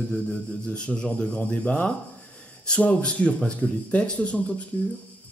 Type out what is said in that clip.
de ce genre de grand débat, soit obscur parce que les textes sont obscurs.